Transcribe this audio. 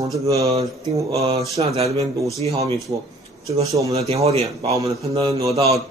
从这个摄像夹这边51毫米处，这个是我们的点火点，把我们的喷灯挪到。